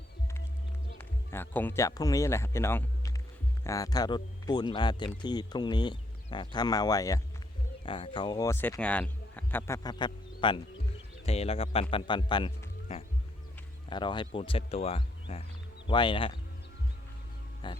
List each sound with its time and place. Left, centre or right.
0.9 s speech: centre
17.6 s speech: centre